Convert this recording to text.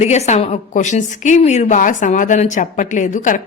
అడిగే క్వశ్చన్స్కి మీరు బాగా సమాధానం చెప్పట్లేదు, కరెక్ట్.